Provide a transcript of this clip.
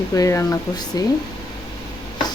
করে রান্না করছি।